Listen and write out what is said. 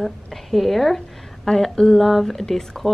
Hair. I love this.